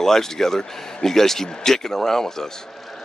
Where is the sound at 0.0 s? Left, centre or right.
Centre.